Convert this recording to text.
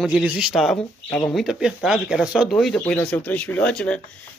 Onde eles estavam, estava muito apertado, que era só dois, depois nasceu três filhotes, né?